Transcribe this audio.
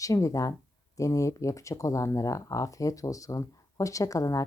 Şimdiden deneyip yapacak olanlara afiyet olsun. Hoşça kalın.